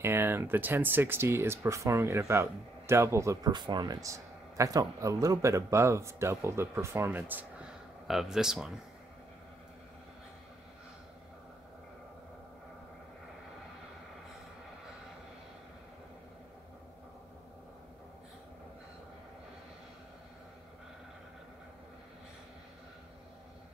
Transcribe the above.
And the 1060 is performing at about double the performance. In fact, no, a little bit above double the performance of this one.